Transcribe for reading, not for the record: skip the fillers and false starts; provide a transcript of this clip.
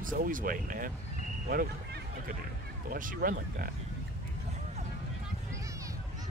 Zoe's way, man. Look at her. Why does she run like that?